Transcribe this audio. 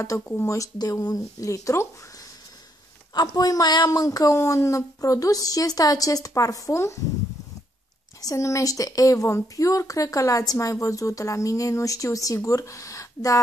Cu măști de 1 litru. Apoi mai am încă un produs și este acest parfum. Se numește Avon Pure, cred că l-ați mai văzut la mine, nu știu sigur, dar